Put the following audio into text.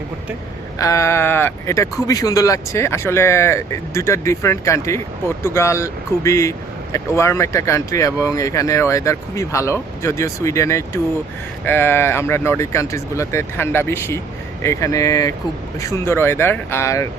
করতে? এটা খুবই সুন্দর লাগছে। আসলে দুটা ডিফারেন্ট কান্ট্রি। পর্তুগাল খুবই একটা ওয়ার্ম একটা কান্ট্রি এবং এখানের ওয়েদার খুবই ভালো। যদিও সুইডেনে একটু আমরা নর্ডিক কান্ট্রিজগুলোতে ঠান্ডা বেশি, এখানে খুব সুন্দর ওয়েদার। আর